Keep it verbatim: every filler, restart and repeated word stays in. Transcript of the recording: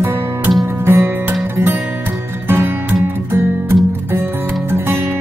(no speech)